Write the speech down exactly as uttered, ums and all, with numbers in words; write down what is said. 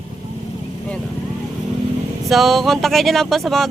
Ayan. So, kontakin nyo lang po sa mga